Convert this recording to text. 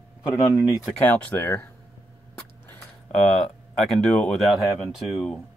Put it underneath the couch there. I can do it without having to